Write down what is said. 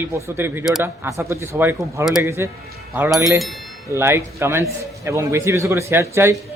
প্রস্তুতির ভিডিওটা আশা করছি সবাই খুব ভালো লেগেছে। ভালো লাগলে লাইক, কমেন্টস এবং বেশি বেশি করে শেয়ার চাই।